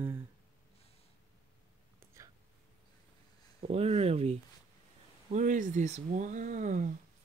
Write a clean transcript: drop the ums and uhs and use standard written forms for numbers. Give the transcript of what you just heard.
Where are we? Where is this? Wow.